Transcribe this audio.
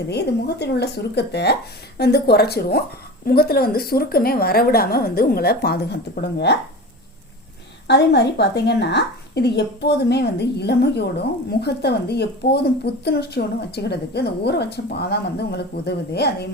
இது முகத்தில் உள்ள சுருக்கத்தை வந்து குறைச்சிரும். முகத்தில் வந்து சுருக்கமே வரவிடாமல் வந்து உங்களை பாதுகாத்து கொடுங்க. அதே மாதிரி பார்த்தீங்கன்னா இது எப்போதுமே வந்து இளமையோடும் முகத்தை வந்து எப்போதும் புத்துணர்ச்சியோடும் வச்சுக்கிறதுக்கு இந்த ஊற வச்ச பாதாம் வந்து உங்களுக்கு உதவுது. அதே